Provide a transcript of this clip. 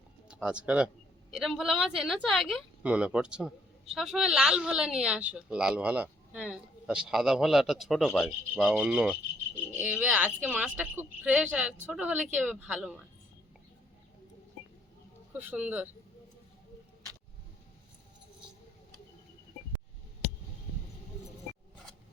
আজকাল এরম ভোলা মাছ এনেছো আগে? মনে পড়ছে না। সবসময় লাল ভোলা নিয়ে আসো। লাল ভোলা? হ্যাঁ। আর সাদা ভোলা একটা ছোট পাই বা অন্য। এবার আজকে মাছটা খুব ফ্রেশ, আর ছোট হলে কি হবে, ভালো মাছ, খুব সুন্দর।